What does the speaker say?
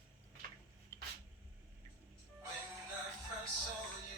When I first saw you.